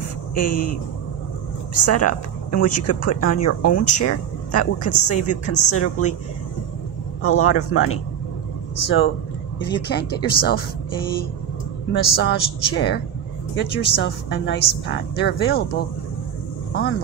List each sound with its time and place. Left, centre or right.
0.4 s speech: left
1.7 s speech: left
7.2 s speech: left
11.9 s speech: centre